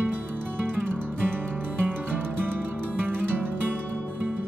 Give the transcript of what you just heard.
(no speech)